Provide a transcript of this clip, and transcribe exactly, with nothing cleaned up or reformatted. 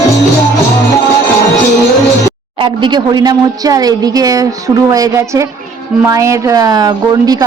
একদিকে হরিনাম হচ্ছে আর এদিকে শুরু হয়ে গেছে মায়ের গণ্ডি।